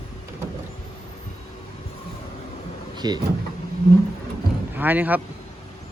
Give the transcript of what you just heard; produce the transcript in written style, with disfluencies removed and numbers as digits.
โอเค ท้ายนี้ครับ